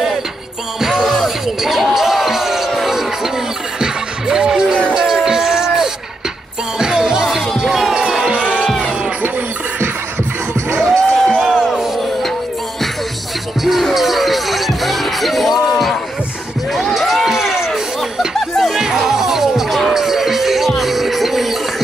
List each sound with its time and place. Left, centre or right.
0.7 s music: centre
2.0 s a sound: centre
3.8 s music: centre
4.9 s a sound: centre
6.8 s music: centre
7.6 s crowd: centre
7.9 s basketball bounce: right
8.4 s music: right
10.8 s music: centre
13.7 s music: centre
16.9 s a sound: centre
19.9 s music: centre